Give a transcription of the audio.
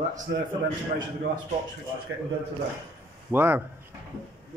That's there for them to measure the glass box, which is getting done today. Wow.